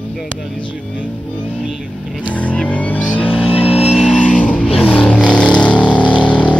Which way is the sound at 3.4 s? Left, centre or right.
Right.